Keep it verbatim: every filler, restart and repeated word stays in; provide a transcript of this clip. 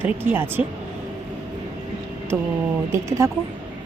কি আছে, তো দেখতে থাকো।